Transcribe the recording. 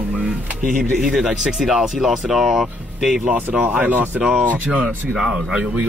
Man. He did like $60. He lost it all. Dave lost it all. I lost it all. $60.